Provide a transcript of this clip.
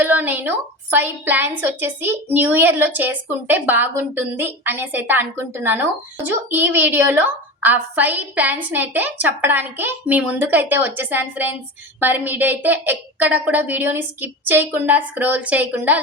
లో నేను 5 ప్లాన్స్ వచ్చేసి న్యూ ఇయర్లో చేసుకుంటే బాగుంటుంది అనేసి అయితే అనుకుంటున్నాను. రోజు ఈ వీడియోలో ఆ 5 ప్లాన్స్ అయితే చెప్పడానికి మీ ముందుకైతే వచ్చేసాను ఫ్రెండ్స్. మరి మీరైతే ఎక్కడ కూడా వీడియోని స్కిప్ చేయకుండా, స్క్రోల్ చేయకుండా.